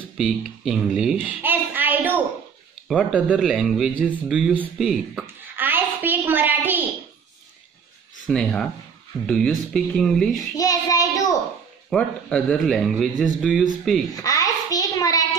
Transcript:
Speak English? Yes, I do. What other languages do you speak? I speak Marathi. Sneha, do you speak English? Yes, I do. What other languages do you speak? I speak Marathi.